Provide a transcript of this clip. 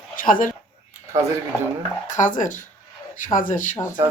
সাজের। খাজের পিঠা না? খাজের, সাজের, সাজের।